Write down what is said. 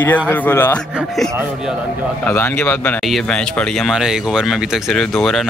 Serious बिल्कुल। हाँ। अजान के बाद बनाई। ये मैच पड़ गया हमारा, एक ओवर में अभी तक सिर्फ 2 रन।